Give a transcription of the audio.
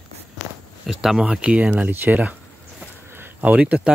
Estamos aquí en la lichera. Ahorita está